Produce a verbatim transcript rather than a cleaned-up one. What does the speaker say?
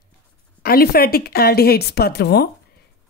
Aliphatic aldehydes பார்த்துருவோம்.